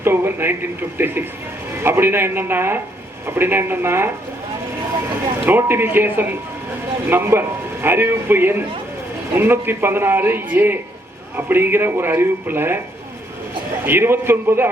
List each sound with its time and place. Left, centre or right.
0.0 s a man's voice: right
5.5 s a man's voice: right
13.8 s a man's voice: right